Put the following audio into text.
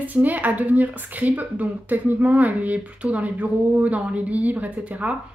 Destinée à devenir scribe, donc techniquement elle est plutôt dans les bureaux, dans les livres, etc.